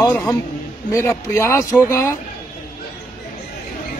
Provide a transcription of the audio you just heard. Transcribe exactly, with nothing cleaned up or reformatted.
और हम मेरा प्रयास होगा।